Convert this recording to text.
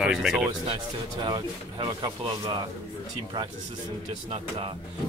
It's Not even make a difference. always nice to have a couple of team practices and just not.